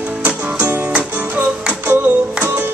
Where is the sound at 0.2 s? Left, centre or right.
Right.